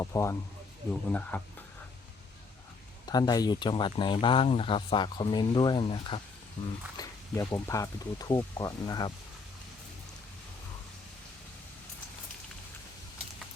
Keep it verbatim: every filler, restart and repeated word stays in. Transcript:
พรอยู่นะครับ ท่านใดอยู่จังหวัดไหนบ้างนะครับ ฝากคอมเมนต์ด้วยนะครับ เดี๋ยวผมพาไปดูธูปก่อนนะครับ